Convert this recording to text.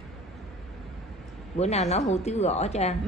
Bữa nào nấu hủ tiếu gõ cho ăn.